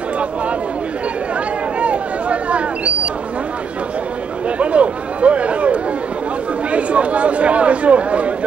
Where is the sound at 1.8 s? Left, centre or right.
Right.